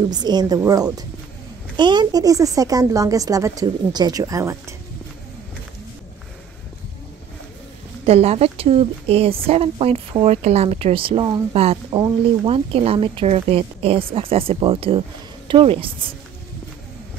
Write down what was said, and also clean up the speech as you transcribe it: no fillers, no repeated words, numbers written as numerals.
In the world. And it is the second longest lava tube in Jeju Island. The lava tube is 7.4 kilometers long, but only 1 kilometer of it is accessible to tourists.